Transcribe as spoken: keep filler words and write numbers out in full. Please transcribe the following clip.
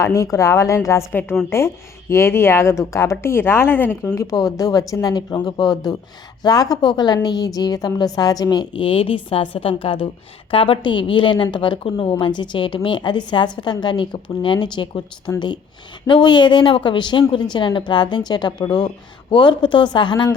నీకు రావాలని రాసిపెట్టి ఉంటే ఏది ఆగదు. కాబట్టి రాలేదని కృంగిపోవద్దు, వచ్చిందని కృంగిపోవద్దు. రాకపోకలన్నీ ఈ జీవితంలో సహజమే, ఏది శాశ్వతం కాదు. కాబట్టి వీలైనంత వరకు నువ్వు మంచి చేయటమే, అది శాశ్వతంగా నీకు పుణ్యాన్ని చేకూర్చుతుంది. నువ్వు ఏదైనా ఒక విషయం గురించి నన్ను ప్రార్థించేటప్పుడు ఓర్పుతో సహనంగా.